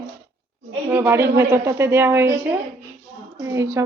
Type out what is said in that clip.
বাড়ির ভেতরটাতে দেওয়া হয়েছে। এইসব।